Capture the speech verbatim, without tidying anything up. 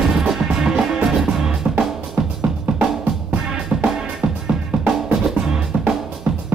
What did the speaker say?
(no speech)